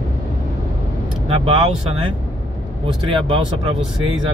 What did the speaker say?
Na balsa, né? Mostrei a balsa para vocês.